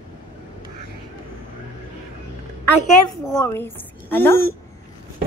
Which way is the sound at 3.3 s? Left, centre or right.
Centre.